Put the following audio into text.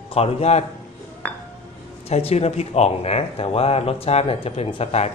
ขออนุญาต ใช้ชื่อน้ำพริกอ่องนะ แต่ว่ารสชาติเนี่ยจะเป็นสไตล์